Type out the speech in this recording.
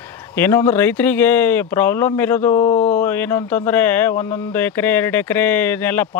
ಏನೋ ಒಂದು ರೈತರಿಗೆ ಪ್ರಾಬ್ಲಮ್ ಇರೋದು ಏನು ಅಂತಂದರೆ, ಒಂದೊಂದು ಎಕರೆ 2 ಎಕರೆ ಇದನ್ನೆಲ್ಲ.